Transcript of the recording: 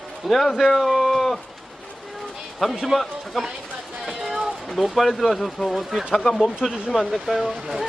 안녕하세요. 잠시만, 잠깐. 너무 빨리 들어가셔서 어떻게 잠깐 멈춰 주시면 안 될까요?